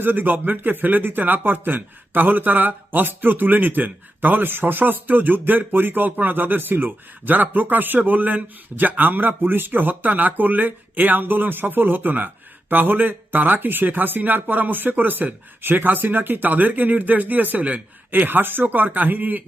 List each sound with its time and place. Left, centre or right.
0.0 s speech: right
18.3 s speech: right